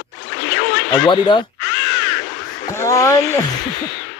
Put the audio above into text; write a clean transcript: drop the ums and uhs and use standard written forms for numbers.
A Wadida. Come on.